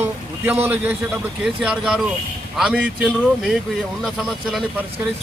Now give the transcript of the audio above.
ఉద్యమంలో చేసేటప్పుడు కేసీఆర్ గారు హామీ ఇచ్చిండ్రు, మీకు ఉన్న సమస్యలని పరిష్కరిస్తాం.